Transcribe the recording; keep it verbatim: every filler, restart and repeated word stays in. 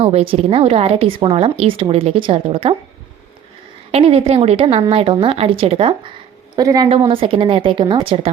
ഉപയോഗിച്ചിരിക്കുന്നത്. ഒരു അര ടീസ്പൂണോളം ഈസ്റ്റും കൂടി ഇതിലേക്ക് ചേർത്ത് കൊടുക്കാം. ഇനി ഇത് ഇത്രയും കൂടിയിട്ട് നന്നായിട്ടൊന്ന് അടിച്ചെടുക്കാം. ഒരു രണ്ടോ മൂന്നോ സെക്കൻഡ് നേരത്തേക്കൊന്ന് അടിച്ചെടുത്താൽ.